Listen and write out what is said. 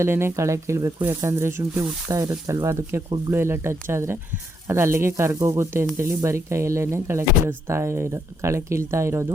ಕಳೆ ಕೀಳಬೇಕು, ಯಾಕಂದರೆ ಶುಂಠಿ ಹುಟ್ತಾ ಇರುತ್ತಲ್ವ, ಅದಕ್ಕೆ ಕುಡ್ಲು ಎಲ್ಲ ಟಚ್ ಆದರೆ ಅದು ಅಲ್ಲಿಗೆ ಕರ್ಗೋಗುತ್ತೆ ಅಂತೇಳಿ ಬರೀ ಕೈಯಲ್ಲೇ ಕಳೆ ಕೀಳ್ತಾ ಇರೋದು.